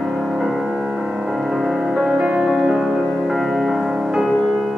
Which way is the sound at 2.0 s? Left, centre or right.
Centre.